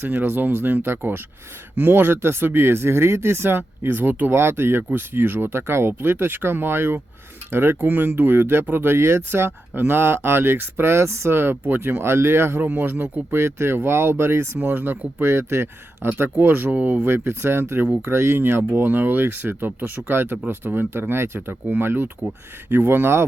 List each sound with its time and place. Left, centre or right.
0.0 s speech: right
4.8 s speech: right
5.1 s speech: right